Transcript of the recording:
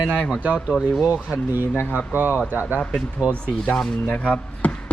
ในของเจ้าตัว Revo คันนี้นะครับ ก็จะได้เป็นโทนสีดำนะครับ